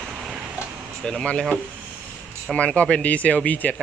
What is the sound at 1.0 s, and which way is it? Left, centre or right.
Speech, centre.